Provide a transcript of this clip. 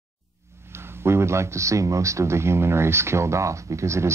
We would like to see most of the human race killed off because it is